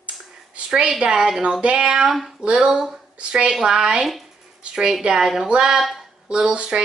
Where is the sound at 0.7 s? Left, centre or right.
Centre.